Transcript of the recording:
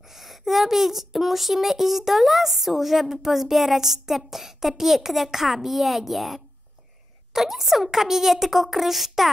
Musimy iść do lasu, żeby pozbierać te piękne kamienie. To nie są kamienie, tylko kryształy.